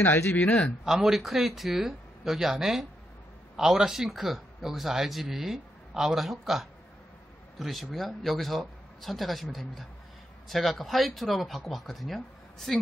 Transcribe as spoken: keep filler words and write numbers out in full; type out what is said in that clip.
알지비는 Armoury Crate 여기 안에 Aura Sync, 여기서 RGB 아우라 효과 누르시고요. 여기서 선택하시면 됩니다. 제가 아까 화이트로 한번 바꿔봤거든요.